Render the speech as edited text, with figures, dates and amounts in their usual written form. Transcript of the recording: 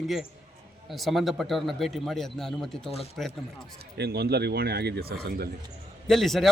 ಸಂಬಂಧಪಟ್ಟವ್ರನ್ನ ಭೇಟಿ ಮಾಡಿ ಅದನ್ನ ಅನುಮತಿ ತೊಗೊಳಕ್ಕೆ ಪ್ರಯತ್ನ ಮಾಡ್ತೀವಿ ಸರ್. ಏನು ಗೊಂದಲ ನಿವಾರಣೆ ಆಗಿದೆಯಾ ಸರ್ ಸಂಘದಲ್ಲಿ? ಎಲ್ಲಿ ಸರ್?